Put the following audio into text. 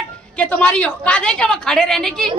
कि तुम्हारी औकात है क्या वहाँ खड़े रहने की?